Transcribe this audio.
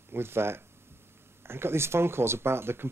with that, and got these phone calls about the